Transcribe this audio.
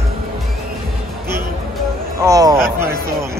Oh, that's my song.